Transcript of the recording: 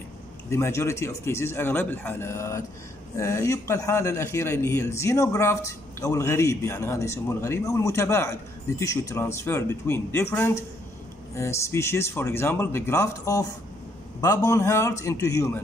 The majority of cases، أغلب الحالات. يبقى الحالة الأخيرة اللي هي ال xenograft أو الغريب، يعني هذا يسمونه الغريب أو المتباعد، the tissue transfer between different species، for example the graft of baboon heart into human.